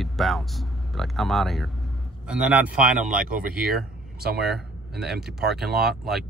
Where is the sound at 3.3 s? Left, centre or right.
Right.